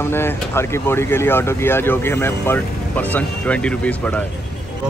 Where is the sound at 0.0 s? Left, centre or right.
Centre.